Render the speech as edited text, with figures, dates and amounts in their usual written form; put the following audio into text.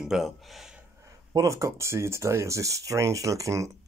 Bell. What I've got to you today is this strange looking